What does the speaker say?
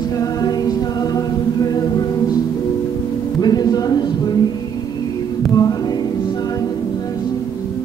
Sky stars with reverence, witness on his way, with wide silent blessings.